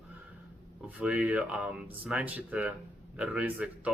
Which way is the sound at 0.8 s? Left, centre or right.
Centre.